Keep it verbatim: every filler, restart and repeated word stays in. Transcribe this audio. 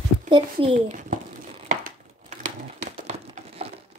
Let's see.